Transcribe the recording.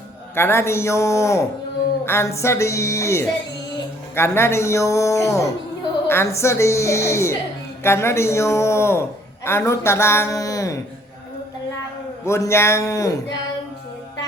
กรณีโย อัญชลี กรณีโย อัญชลี กรณีโย อนุตตรัง อนุตตรัง ปุญญัง ยังเขตั